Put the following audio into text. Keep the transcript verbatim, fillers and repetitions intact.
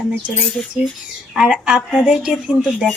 সামনে চলে এসেছি। আর আপনাদেরকে কিন্তু।